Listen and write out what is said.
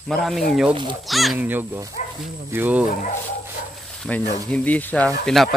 Maraming nyog. Yun yung nyog, oh. Yun. May nyog. Hindi siya.